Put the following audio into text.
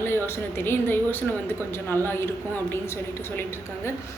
யோசனை தெரியும், இந்த யோசனை வந்து கொஞ்சம் நல்லா இருக்கும் அப்படின்னு சொல்லிட்டு இருக்காங்க.